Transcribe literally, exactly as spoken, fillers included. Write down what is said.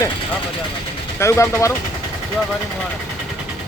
હા, મજામાં. કયું ગામ તમારું? સુવાભારી મુવાડા.